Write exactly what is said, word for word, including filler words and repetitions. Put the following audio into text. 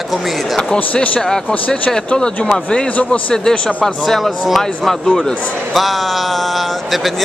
Comida. A cosecha, a cosecha é toda de uma vez ou você deixa parcelas Não. mais maduras? Va dependiendo.